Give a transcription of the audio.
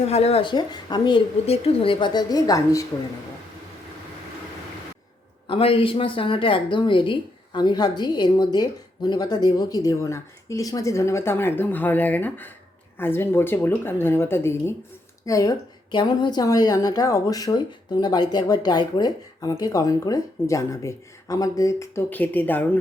ভালোবাসে। আমি এর উপর দিয়ে একটু ধনেপাতা দিয়ে গার্নিশ করে নেব। আমার ইলিশ মাছ রান্নাটা একদম রেডি। আমি ভাবছি এর মধ্যে ধনেপাতা দেবো কি দেবো না। ইলিশ মাছের ধনেপাতা আমার একদম ভালো লাগে না। হাজব্যান্ড বলছে বলুক, আমি ধনেপাতা দিইনি। যাই হোক, কেমন হয়েছে আমার এই রান্নাটা অবশ্যই তোমরা বাড়িতে একবার ট্রাই করে আমাকে কমেন্ট করে জানাবে। আমাদের তো খেতে দারুণ।